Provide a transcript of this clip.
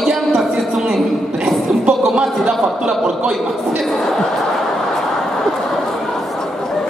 Ollanta sí es un poco más y da factura por coimas.